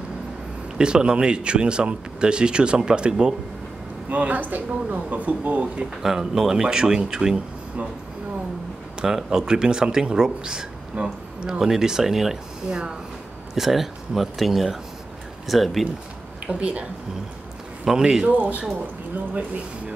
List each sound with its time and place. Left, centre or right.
0.7 s speech: centre
4.1 s speech: right
6.0 s speech: centre
9.0 s speech: centre
13.6 s speech: centre
16.4 s speech: right
17.8 s speech: centre
18.4 s speech: right